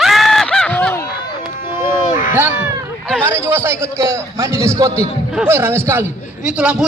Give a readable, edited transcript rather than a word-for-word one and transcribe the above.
Dan kemarin juga saya ikut ke main di diskotik. Wih, ramai sekali. Itu lampu.